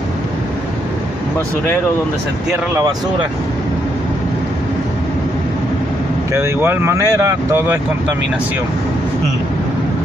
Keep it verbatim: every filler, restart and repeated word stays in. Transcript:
Un basurero donde se entierra la basura. Que de igual manera todo es contaminación.